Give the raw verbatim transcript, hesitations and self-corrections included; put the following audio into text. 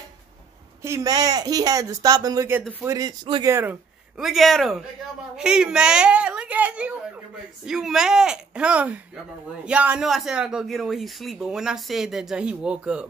He mad. He had to stop and look at the footage. Look at him. Look at him. He mad. Look at you. You mad, huh? Got my room. Y'all, I know I said I'd go get him when he sleep, but when I said that, John, he woke up.